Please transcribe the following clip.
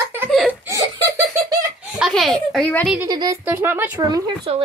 Okay, are you ready to do this? There's not much room in here, so.